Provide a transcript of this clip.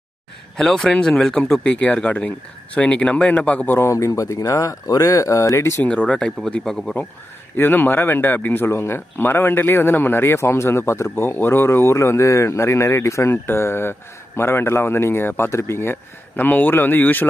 Hello friends and welcome to PKR gardening. So இன்றைக்கி நம்ம என்ன பார்க்க போகிறோம் அப்படின்னு பார்த்தீங்கன்னா, ஒரு லேடிஸ் ஃபிங்கரோட டைப்பை பற்றி பார்க்க போகிறோம். இது வந்து மரவெண்டை அப்படின்னு சொல்லுவாங்க. மரவெண்டையிலேயே வந்து நம்ம நிறைய ஃபார்ம்ஸ் வந்து பார்த்துருப்போம். ஒரு ஒரு ஊரில் வந்து நிறைய நிறைய டிஃப்ரெண்ட் மரவெண்டெல்லாம் வந்து நீங்கள் பார்த்துருப்பீங்க. நம்ம ஊரில் வந்து யூஸ்வலாக